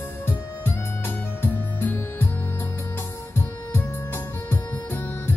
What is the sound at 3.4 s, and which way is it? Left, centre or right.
Music, left.